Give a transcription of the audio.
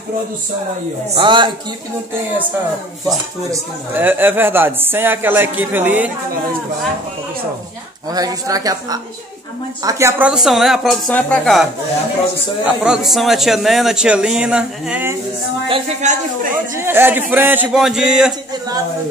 Produção aí, ó. Sem a equipe não tem essa fartura aqui não. É verdade, sem aquela equipe ali. Vamos registrar aqui aqui é a produção, né? A produção é pra cá. A produção é tia Nena, tia Lina. É. Tem que ficar de frente. É de frente, bom dia.